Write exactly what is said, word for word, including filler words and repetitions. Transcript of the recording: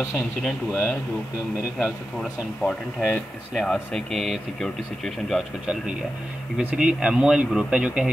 सा इंसिडेंट हुआ है जो कि मेरे ख्याल से थोड़ा सा इम्पॉर्टेंट है इस लिहाज से कि सिक्योरिटी सिचुएशन जो आजकल चल रही है। Basically M O L group है जो कि।